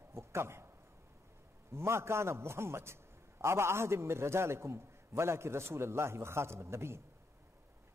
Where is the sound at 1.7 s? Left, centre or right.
Right.